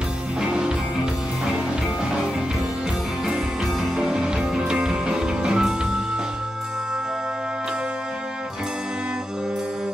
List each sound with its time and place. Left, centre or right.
3.9 s music: centre